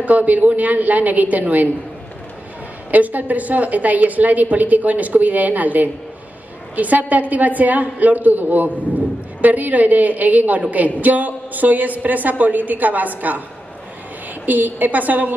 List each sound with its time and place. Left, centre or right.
0.0 s a woman's voice: right
2.9 s a woman's voice: right
14.4 s a woman's voice: right